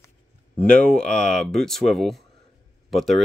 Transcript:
No boot swivel, but there